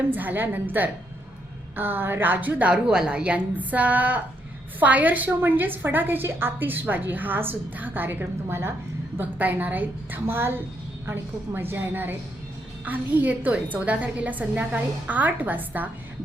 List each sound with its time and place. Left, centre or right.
0.1 s a woman's voice: right